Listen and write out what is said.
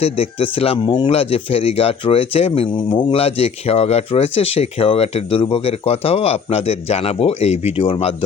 দেখতেছিলাম মোংলা যে ফেরিঘাট রয়েছে, মোংলা যে খেওয়াঘাট রয়েছে, সেই খেওয়াঘাটের দুর্ভোগের কথাও আপনাদের জানাবো এই ভিডিওর মাধ্যমে।